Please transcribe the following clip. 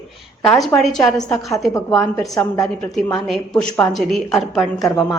રાજવાડી ચાર રસ્તા ખાતે ભગવાન બિરસા મુંડાની પ્રતિમાને પુષ્પાંજલિ અર્પણ કરવામાં.